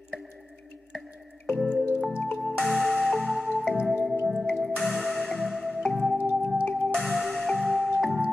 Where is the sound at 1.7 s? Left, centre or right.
Right.